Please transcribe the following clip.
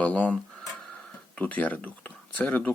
Балон. Тут є редуктор. Цей редуктор.